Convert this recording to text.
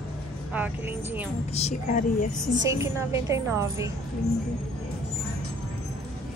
Ó, que lindinho. Que chicaria. R$ 5,99. Lindo.